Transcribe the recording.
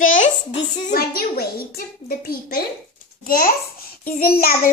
This is what they wait, the people. This is a level.